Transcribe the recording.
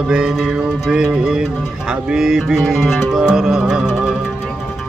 بيني وبين حبيبي براء.